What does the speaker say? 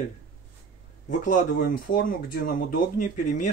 Выкладываем форму, где нам удобнее, перемешиваем.